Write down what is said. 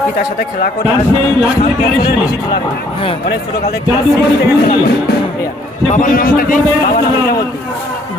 পিতার সাথে খেলা করি, তার সেই লাঠির 7 বছরের বেশি খেলা করি। অনেক ছোটকালে ক্লাস 6 থেকে খেলা করি। এই আর কি। বাবার নামটা কি? বাবার নাম নিজামুদ্দিন।